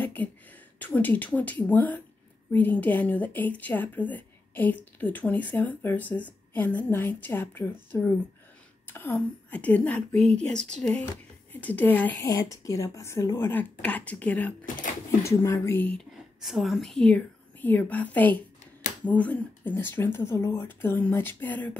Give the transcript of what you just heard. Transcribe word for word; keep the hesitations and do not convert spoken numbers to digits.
second, twenty twenty-one, reading Daniel, the eighth chapter, the eighth through the twenty-seventh verses, and the ninth chapter through. Um, I did not read yesterday, and today I had to get up. I said, Lord, I got to get up and do my read. So I'm here, I'm here by faith, moving in the strength of the Lord, feeling much better.